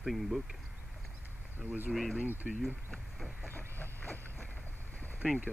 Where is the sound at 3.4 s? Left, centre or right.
Left.